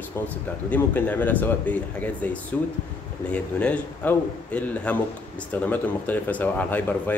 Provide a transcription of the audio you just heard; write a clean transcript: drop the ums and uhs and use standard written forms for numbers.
Response بتاعته. دي ممكن نعملها سواء بحاجات زي ال suit اللي هي ال dunnage أو ال hammock باستخداماته المختلفة، سواء على ال hyper.